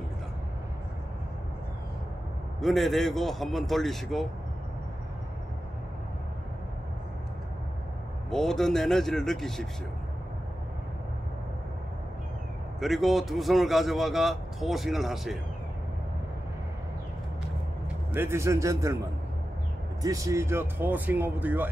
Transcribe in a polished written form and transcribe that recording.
눈에 대고 한번 돌리시고 모든 에너지를 느끼십시오. 그리고 두 손을 가져와가 tossing을 하세요. Ladies and gentlemen, this is a tossing of your